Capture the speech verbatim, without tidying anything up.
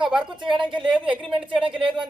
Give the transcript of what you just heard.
Work చేయడానికి లేదు, agreement చేయడానికి లేదు అని.